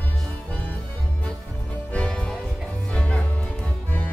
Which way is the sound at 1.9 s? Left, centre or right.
Centre.